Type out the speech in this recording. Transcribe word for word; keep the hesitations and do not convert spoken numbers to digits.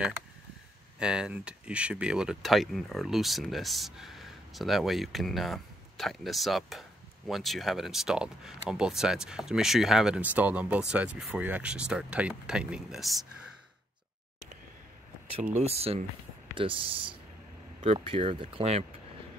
And you should be able to tighten or loosen this, so that way you can uh, tighten this up once you have it installed on both sides. So make sure you have it installed on both sides before you actually start tight tightening this. To loosen this grip here, the clamp,